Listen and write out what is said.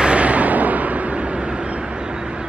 (no speech)